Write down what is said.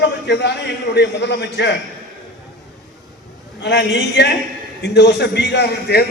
முதலமைச்சர் தானே எங்களுடைய முதலமைச்சர். ஆனா நீங்க இந்த வருஷம் பீகார்ல தேர்தல்.